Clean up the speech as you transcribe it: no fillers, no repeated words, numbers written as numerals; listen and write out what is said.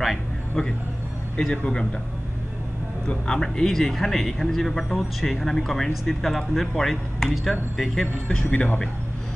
Prime. ওকে, এই যে প্রোগ্রামটা, তো আমরা এই যে এখানে যে ব্যাপারটা হচ্ছে, এখানে আমি কমেন্টস দিই, তাহলে আপনাদের পরে জিনিসটা দেখে বুঝতে সুবিধা হবে।